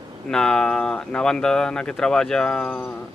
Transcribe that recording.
Na banda na que traballa.